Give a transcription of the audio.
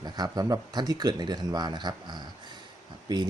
นะครับสำหรับท่านที่เกิดในเดือนธันวานะครับ ปี